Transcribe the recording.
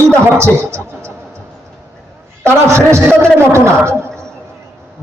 হচ্ছে তারা ফেরেশতাদের মতো না।